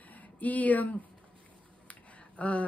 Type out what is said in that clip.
І